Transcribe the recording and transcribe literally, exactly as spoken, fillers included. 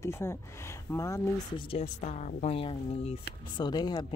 Cent. My nieces just started wearing these, so they have been.